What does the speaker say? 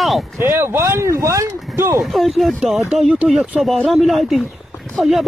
ए 112। अरे दादा, ये तो 112 मिलाई दी। अरे।